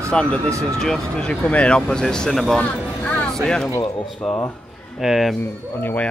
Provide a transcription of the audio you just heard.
Standard, this is just as you come in opposite Cinnabon. So yeah, another little store on your way.